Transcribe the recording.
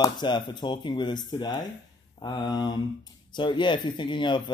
For talking with us today. So yeah, if you're thinking of